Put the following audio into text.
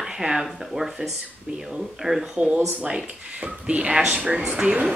Have the orifice wheel or holes like the Ashfords do.